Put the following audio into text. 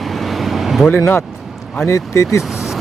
भोलेनाथ आणि 33.